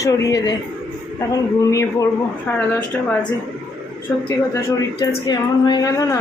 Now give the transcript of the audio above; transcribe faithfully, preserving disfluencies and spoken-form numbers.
সরিয়ে দে, এখন ঘুমিয়ে পড়বো, সাড়ে দশটা বাজে। সত্যি কথা, শরীরটা আজকে এমন হয়ে গেল না।